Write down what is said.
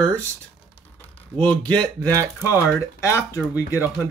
First, we'll get that card after we get 100.